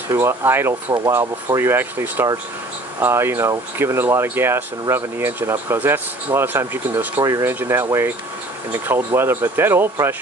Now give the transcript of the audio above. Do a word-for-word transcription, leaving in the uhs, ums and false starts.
To uh, idle for a while before you actually start, uh, you know, giving it a lot of gas and revving the engine up, because that's a lot of times you can destroy your engine that way in the cold weather. But that oil pressure